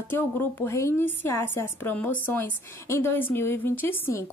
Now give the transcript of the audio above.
Que o grupo reiniciasse as promoções em 2025.